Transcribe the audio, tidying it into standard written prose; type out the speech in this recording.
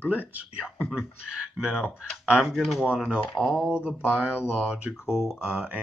Blitz. Yeah. Now, I'm going to want to know all the biological